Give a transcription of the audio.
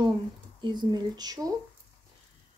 Измельчу.